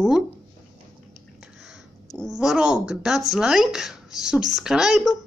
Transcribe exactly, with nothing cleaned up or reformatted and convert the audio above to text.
Vă rog, dați like, subscribe.